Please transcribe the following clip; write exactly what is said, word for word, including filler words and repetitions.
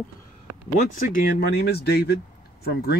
Once again, my name is David from Green.